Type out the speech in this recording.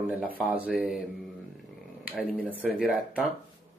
Nella fase a eliminazione diretta.